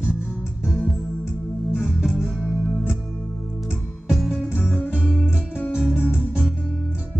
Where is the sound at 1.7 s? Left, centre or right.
Centre.